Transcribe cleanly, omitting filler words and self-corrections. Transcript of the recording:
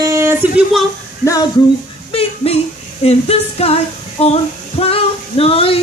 If you want now groove, meet me in the sky on cloud nine.